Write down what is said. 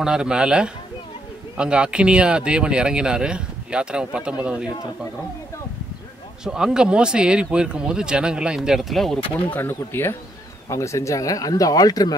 போனார் மேலே, அங்கே அக்கினியா தேவன் இறங்கினார். யாத்திரை 19ஆம் அதிகாரத்தில் பார்க்குறோம். ஸோ அங்கே மோசே ஏறி போயிருக்கும் போது ஜனங்கள்லாம் இந்த இடத்துல ஒரு பொன் கண்ணுக்குட்டியை அவங்க செஞ்சாங்க. அந்த ஆல்ட்ரு.